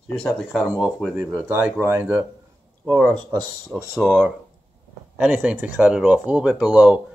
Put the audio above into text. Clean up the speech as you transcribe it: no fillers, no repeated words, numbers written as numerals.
You just have to cut them off with either a die grinder or a saw, anything to cut it off a little bit below.